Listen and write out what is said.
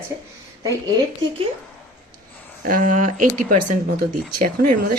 তাই এর থেকে 80% মতো দিচ্ছি। এখন এর মধ্যে।